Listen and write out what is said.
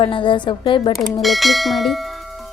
ಬಣ್ಣದ subscribe button ಮೇಲೆ click ಮಾಡಿ.